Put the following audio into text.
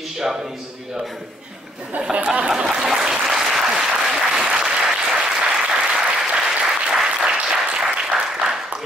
Japanese at UW.